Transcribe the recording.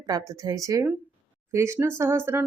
પ્રાપ્ત થાય છે. વિષ્ણુ સહસ્ત્ર.